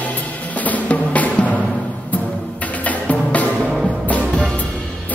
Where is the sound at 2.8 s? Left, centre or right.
Left.